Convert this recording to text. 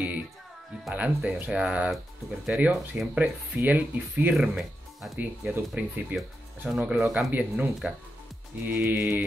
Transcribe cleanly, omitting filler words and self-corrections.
Y pa'lante, o sea, tu criterio siempre fiel y firme a ti y a tus principios. Eso no que lo cambies nunca. Y